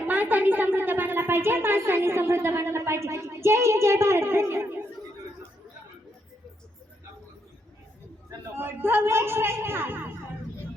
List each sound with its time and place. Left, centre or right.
0.1 s a woman's voice: right
8.5 s a man's voice: right